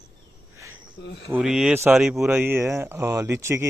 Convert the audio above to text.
पूरी ये सारी पूरा ये है लीची की।